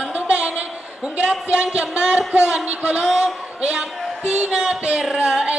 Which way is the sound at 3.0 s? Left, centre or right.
Centre.